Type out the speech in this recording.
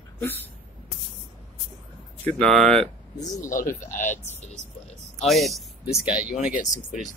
Good night. There's a lot of ads for this place. Oh yeah, this guy. You want to get some footage?